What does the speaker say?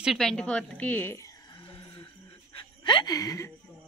24th.